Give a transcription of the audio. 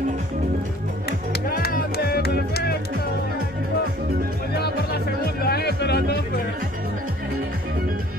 Grande, perfecto. Pues ya va por la segunda, pero a tope.